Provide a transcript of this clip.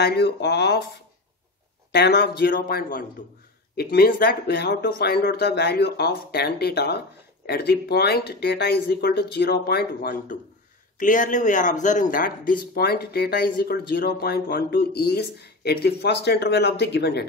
Value of tan of 0.12. It means that we have to find out the value of tan theta at the point theta is equal to 0.12. Clearly we are observing that this point theta is equal to 0.12 is at the first interval of the given data.